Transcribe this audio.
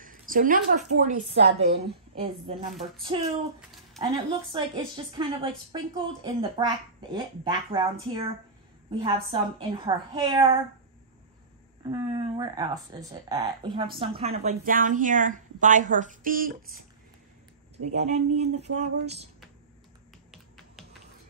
So number 47 is the number 2, and it looks like it's just kind of like sprinkled in the background here. We have some in her hair. Where else is it at? We have some kind of like down here by her feet. Do we get any in the flowers?